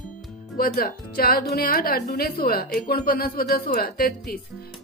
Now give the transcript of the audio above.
वजा 4 दुणे 8, 8 दुणे 16, 49 वजा 16 33.